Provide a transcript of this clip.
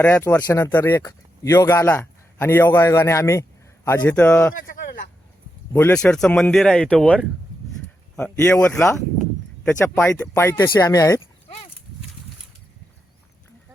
बऱ्याच वर्षानंतर एक योग आला आणि योगायोगाने आम्ही आज इथं भुलेश्वरचं मंदिर आहे इथं वर यवतला, त्याच्या पायथ्याशी आम्ही आहेत.